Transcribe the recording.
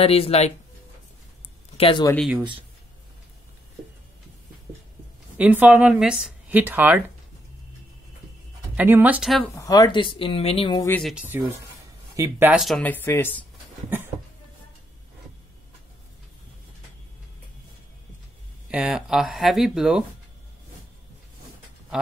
Is like casually used. Informal means hit hard, and you must have heard this in many movies it is used. He bashed on my face. A heavy blow.